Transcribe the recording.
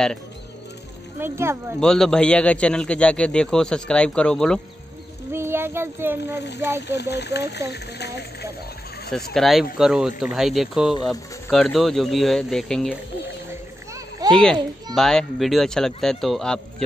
यार। मैं क्या बोल दो भैया का चैनल के जाके देखो, सब्सक्राइब करो, बोलो। भैया का चैनल जाके देखो, सब्सक्राइब करो। सब्सक्राइब करो। तो भाई देखो अब कर दो, जो भी है देखेंगे, ठीक है। बाय। वीडियो अच्छा लगता है तो आप।